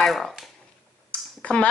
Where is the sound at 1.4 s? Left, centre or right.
Left.